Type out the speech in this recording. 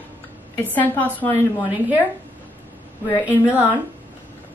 It's 10 past 1 in the morning here. We're in Milan.